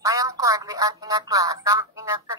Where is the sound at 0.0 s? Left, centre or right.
Centre.